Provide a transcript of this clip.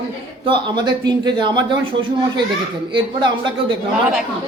তো আমাদের তিনটে, আমার যেমন শ্বশুরমশাই দেখেছেন, এরপরে আমরা কেউ দেখলাম। আমার।